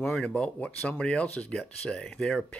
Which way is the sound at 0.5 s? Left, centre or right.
Left.